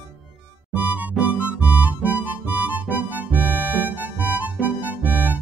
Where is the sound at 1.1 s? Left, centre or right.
Right.